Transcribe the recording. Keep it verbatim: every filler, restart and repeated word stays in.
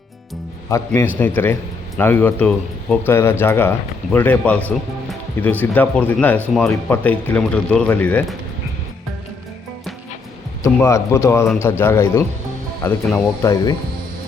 ಆತ್ಮೀಯ ಸ್ನೇಹಿತರೆ, ನಾವಿವತ್ತು ಹೋಗ್ತಾ ಇರೋ ಜಾಗ ಬುರುಡೆ ಫಾಲ್ಸು. ಇದು ಸಿದ್ದಾಪುರದಿಂದ ಸುಮಾರು ಇಪ್ಪತ್ತೈದು ಕಿಲೋಮೀಟರ್ ದೂರದಲ್ಲಿದೆ. ತುಂಬ ಅದ್ಭುತವಾದಂಥ ಜಾಗ ಇದು. ಅದಕ್ಕೆ ನಾವು ಹೋಗ್ತಾ ಇದ್ವಿ.